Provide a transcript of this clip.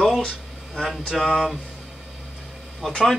Old, and I'll try and